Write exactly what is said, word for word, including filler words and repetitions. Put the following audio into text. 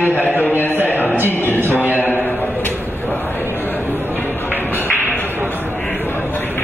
台周边赛场禁止抽烟。